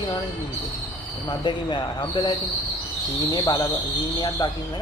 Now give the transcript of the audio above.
තියෙනවනේ ජීවිතේ. එහෙම අත්දැකීම හම්බෙලා ඇතිනේ. හීනේ හීනයක් දකින්න.